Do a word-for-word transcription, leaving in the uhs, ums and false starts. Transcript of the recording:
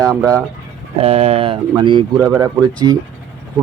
আমরা মানে ঘোরাফেরা করেছি। খুব।